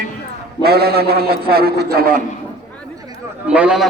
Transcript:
Maulana Mohammad Faruquzzaman. Maulana.